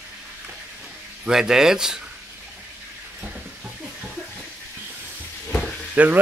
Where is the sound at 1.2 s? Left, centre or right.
Centre.